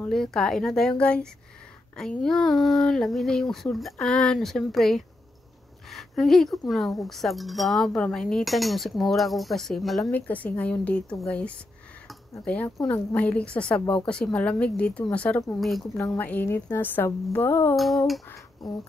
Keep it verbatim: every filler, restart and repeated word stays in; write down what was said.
Kain na tayo, guys. Ayun, lami na yung sudan. Siyempre, naghigop muna ako sabaw para mainitan yung sikmura ko kasi malamig kasi ngayon dito, guys. Kaya ako nagmahilig sa sabaw kasi malamig dito, masarap umigop ng mainit na sabaw.